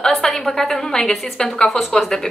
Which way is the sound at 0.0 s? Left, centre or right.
Centre.